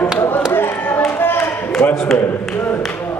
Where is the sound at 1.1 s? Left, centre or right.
Left.